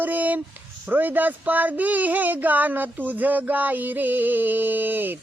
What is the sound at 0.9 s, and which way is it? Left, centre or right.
Speech, right.